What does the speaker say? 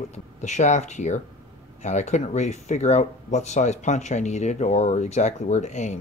The shaft here, and I couldn't really figure out what size punch I needed or exactly where to aim.